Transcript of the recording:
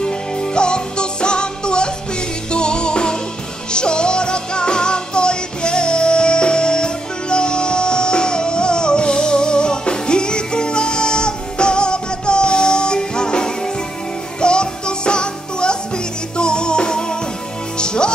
Con tu Santo Espíritu, lloro, canto y tiemblo. Y cuando me tocas con tu Santo Espíritu, yo.